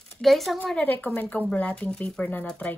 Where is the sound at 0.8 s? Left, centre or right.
Left.